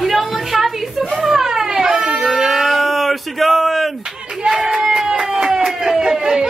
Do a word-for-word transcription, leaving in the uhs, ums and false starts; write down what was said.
You don't look happy, surprise! Yeah, where's she going? Yay!